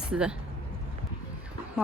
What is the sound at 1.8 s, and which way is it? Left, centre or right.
Speech, centre.